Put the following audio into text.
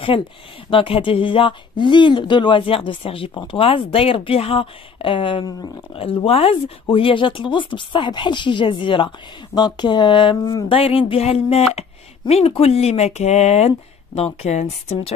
Donc هذه هي l'île de loisirs de Cergy-Pontoise، داير بها l'Oise وهي جات الوسط بصح بحال شي جزيرة. Donc دايرين بها الماء من كل مكان. Donc نستمتعوا.